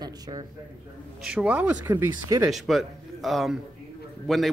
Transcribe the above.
Sure. Chihuahuas can be skittish, but when they